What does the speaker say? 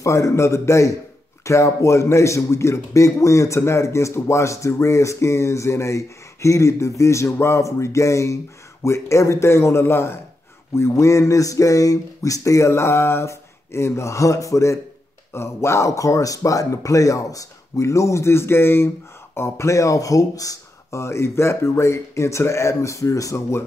Fight another day. Cowboys Nation, we get a big win tonight against the Washington Redskins in a heated division rivalry game with everything on the line. We win this game, we stay alive in the hunt for that wild card spot in the playoffs. We lose this game, our playoff hopes evaporate into the atmosphere somewhere.